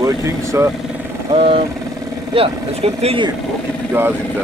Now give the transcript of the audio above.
Working, so yeah, let's continue. We'll keep you guys in the